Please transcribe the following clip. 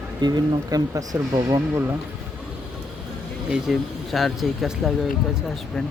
বিভিন্ন ক্যাম্পাসের ভবনগুলো, এই যে যার যেই কাজ লাগে ওই কাজে আসবেন।